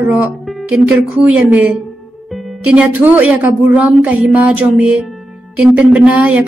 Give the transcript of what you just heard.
Ro kin kerkhu ya me. Kin ya thu ya ka buram ka hima jong me kin pen bena ya.